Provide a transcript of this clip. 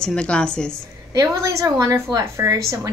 In the glasses? The overlays are wonderful at first, and when